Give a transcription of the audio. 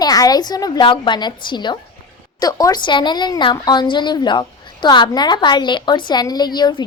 আরেকজনও blog বানাচ্ছিল। তো ওর চ্যানেলের নাম অঞ্জলি ব্লগ। তো আপনারা পারলে ওর চ্যানেলে গিয়ে ওর।